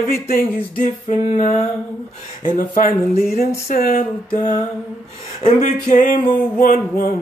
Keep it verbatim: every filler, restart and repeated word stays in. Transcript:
Everything is different now, and I finally done settled down and became a one woman.